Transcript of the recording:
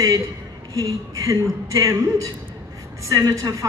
He condemned Senator.